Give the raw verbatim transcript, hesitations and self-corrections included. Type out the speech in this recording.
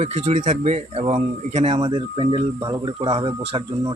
খিচুড়ি থাকবে এবং এখানে আমাদের প্যান্ডেল ভালো করে করা হবে বসার জন্য।